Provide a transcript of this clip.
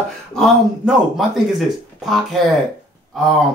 No, my thing is this. Pac had.